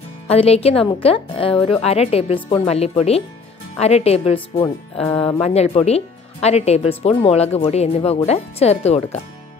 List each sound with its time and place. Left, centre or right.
0.3 s speech: left